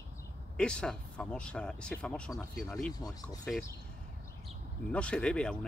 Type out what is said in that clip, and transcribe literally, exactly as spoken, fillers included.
Esa famosa, ese famoso nacionalismo escocés no se debe a una